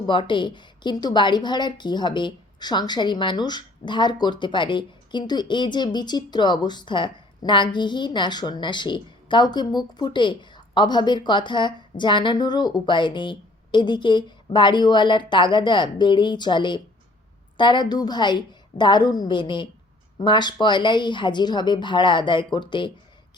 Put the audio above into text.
বটে, কিন্তু বাড়ি ভাড়ার কী হবে? সংসারী মানুষ ধার করতে পারে, কিন্তু এ যে বিচিত্র অবস্থা, না গৃহী না সন্ন্যাসী, কাউকে মুখ ফুটে অভাবের কথা জানানোরও উপায় নেই। এদিকে বাড়িওয়ালার তাগাদা বেড়েই চলে। তারা দু ভাই দারুণ বেনে, মাস পয়লাই হাজির হবে ভাড়া আদায় করতে।